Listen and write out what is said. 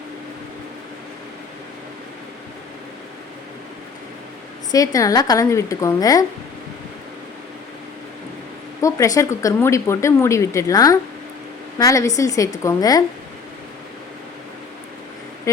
சேர்த்து நல்லா கலந்து விட்டுக்கோங்க. இப்போது ப்ரெஷர் குக்கர் மூடி போட்டு மூடி விட்டுடலாம். மேலே விசில் சேர்த்துக்கோங்க.